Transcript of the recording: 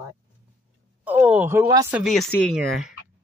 Oh, who wants to be a singer?